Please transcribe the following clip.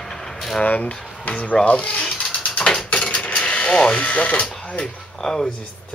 And this is Rob. Oh, he's got the pipe. I always used to